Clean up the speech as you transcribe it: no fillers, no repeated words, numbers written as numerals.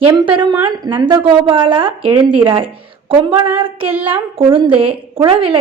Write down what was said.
எம்பெருமான் நந்தகோபாலா எழுந்திராய், கொம்பனார்க்கெல்லாம் கொழுந்தே.